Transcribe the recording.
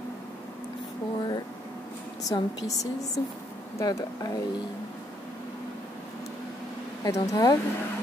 For some pieces that I don't have.